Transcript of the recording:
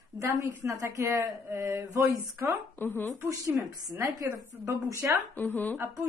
Damy ich na takie wojsko, wpuścimy psy. Najpierw Bobusia, a później.